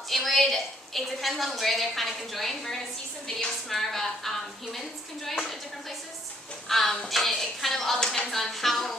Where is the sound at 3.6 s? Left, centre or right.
Centre.